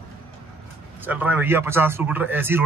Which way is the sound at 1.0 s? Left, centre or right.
Centre.